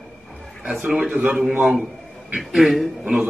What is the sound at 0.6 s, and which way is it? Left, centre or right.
Speech, centre.